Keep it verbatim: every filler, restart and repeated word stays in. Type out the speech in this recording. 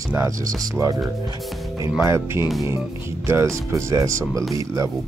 Not just a slugger. In my opinion, he does possess some elite level.